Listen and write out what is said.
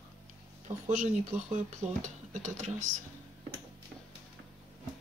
Похоже, неплохой плод этот раз.